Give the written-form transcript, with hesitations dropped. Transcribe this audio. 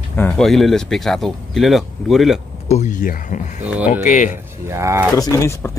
Nah. Wah, ini lho spek 1. Gila lho, dhuwur lho. Oh iya. Betul. Oke. Siap. Terus ini seperti